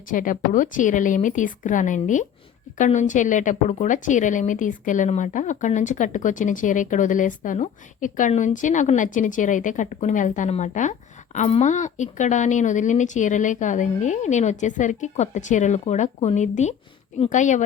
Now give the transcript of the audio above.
వచ్చేటప్పుడు చీరలు ఏమీ తీసుకురానండి. ఇక్కడ నుంచి వెళ్ళేటప్పుడు కూడా చీరలు ఏమీ తీసుకెళ్ళనమాట. అక్కడ నుంచి కట్టుకొచ్చిన చీర ఇక్కడ వదిలేస్తాను. ఇక్కడ నుంచి నాకు నచ్చిన చీర అయితే కట్టుకుని వెళ్తానమాట. అమ్మ ఇక్కడ నేను వదిలిన చీరలే కాదండి, నేను వచ్చేసరికి కొత్త చీరలు కూడా కొనిద్ది. ఇంకా.